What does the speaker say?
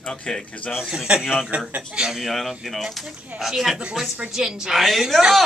Okay, because I was thinking younger. I mean, I don't, you know. That's okay. She has the voice for Gingy. I know!